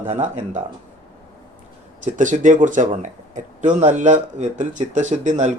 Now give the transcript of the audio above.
എന്താണ്? ചിത്തശുദ്ധിയെക്കുറിച്ചാണ് പറഞ്ഞത്. ഏറ്റവും നല്ല വിധത്തിൽ ചിത്തശുദ്ധി.